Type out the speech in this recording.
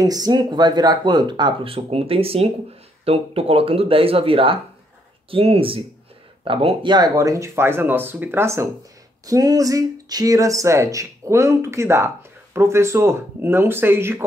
Tem 5, vai virar quanto? Ah, professor, como tem 5, então estou colocando 10, vai virar 15, tá bom? E aí agora a gente faz a nossa subtração. 15 tira 7, quanto que dá? Professor, não sei de cor.